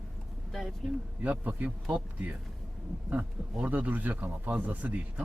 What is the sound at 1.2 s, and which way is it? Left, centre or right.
Speech, right.